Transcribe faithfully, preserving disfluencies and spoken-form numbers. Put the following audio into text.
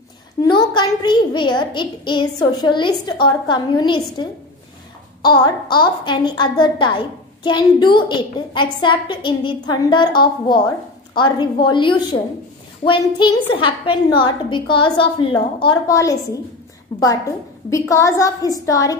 No country, whether it is socialist or communist or of any other type, can do it except in the thunder of war or revolution, when things happen not because of law or policy, but because of historic.